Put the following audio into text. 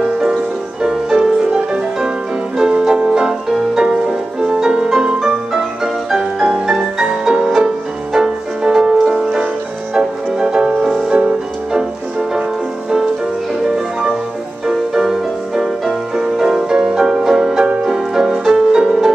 (no speech)